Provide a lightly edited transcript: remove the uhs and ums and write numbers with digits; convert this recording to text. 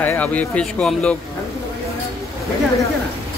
है। अब ये फिश को हम लोग।